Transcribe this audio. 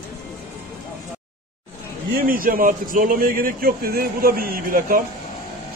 Yiyemeyeceğim artık, zorlamaya gerek yok dedi. Bu da bir iyi bir rakam.